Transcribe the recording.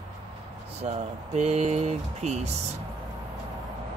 It's a big piece.